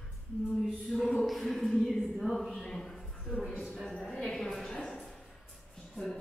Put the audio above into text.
No i super, jest dobrze. Spróbuj jeszcze raz dalej. Jaki mamy czas?